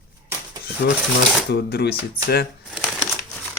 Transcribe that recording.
Що ж у нас тут, друзі? Це.